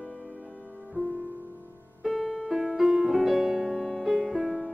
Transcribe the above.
(no speech)